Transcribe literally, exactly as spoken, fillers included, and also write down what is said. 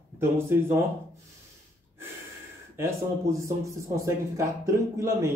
Então vocês vão... Essa é uma posição que vocês conseguem ficar tranquilamente.